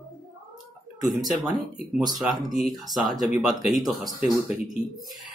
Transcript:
To himself माने एक मुस्कुराहट दी, एक हंसा, जब ये बात कही तो हंसते हुए कही थी।